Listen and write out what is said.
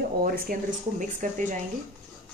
और इसके अंदर इसको मिक्स करते जाएंगे।